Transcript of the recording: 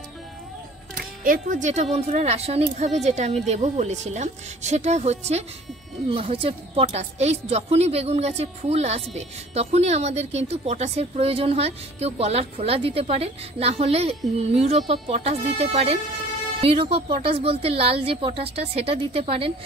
এরপর যেটা বন্ধুরা রাসায়নিকভাবে যেটা আমি দেব বলেছিলাম সেটা হচ্ছে পটাশ। এই যখনই বেগুন গাছে ফুল আসবে তখনই আমাদের কিন্তু পটাশের প্রয়োজন হয়। কেউ কলার খোলা দিতে পারেন, না হলে muriate of potash দিতে পারেন। Muriate of potash বলতে লাল যে পটাশটা সেটা দিতে পারেন।